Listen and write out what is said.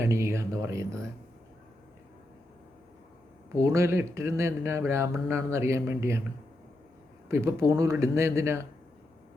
അണിയുക എന്ന് പറയുന്നത്. പൂണൂൽ ഇട്ടിരുന്ന എന്തിനാ? ബ്രാഹ്മണനാണെന്ന് അറിയാൻ വേണ്ടിയാണ്. അപ്പോൾ ഇപ്പോൾ പൂണൂലിടുന്ന എന്തിനാ?